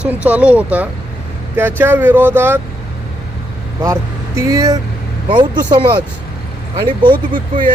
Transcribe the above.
चालू होता. त्याच्या विरोधात भारतीय बौद्ध समाज आणि बौद्ध भिक्खू.